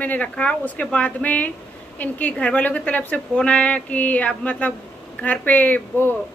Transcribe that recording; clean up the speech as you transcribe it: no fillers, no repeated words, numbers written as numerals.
मैंने रखा। उसके बाद में इनके घर वालों की तरफ से फ़ोन आया कि अब मतलब घर पे वो।